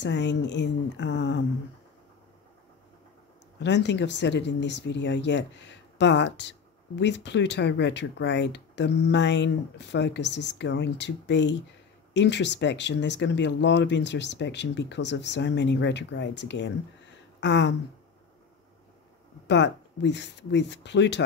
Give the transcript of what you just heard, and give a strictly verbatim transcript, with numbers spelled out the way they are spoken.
Saying in, um, I don't think I've said it in this video yet, but with Pluto retrograde, the main focus is going to be introspection. There's going to be a lot of introspection because of so many retrogrades again. Um, but with, with Pluto,